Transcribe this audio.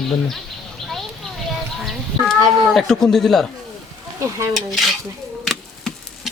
একটু কোন দিয়ে দিলার। হ্যাঁ।